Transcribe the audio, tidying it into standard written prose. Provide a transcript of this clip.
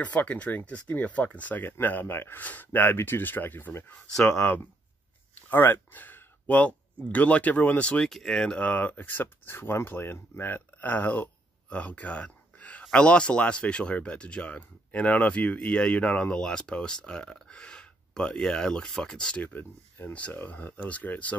Your fucking drink. Just give me a fucking second. No, I'm not. No, it'd be too distracting for me. So, all right. Well, good luck to everyone this week, and except who I'm playing, Matt. Oh God. I lost the last facial hair bet to John, and I don't know if you, yeah, you're not on the last post, but yeah, I looked fucking stupid, and so that was great. So.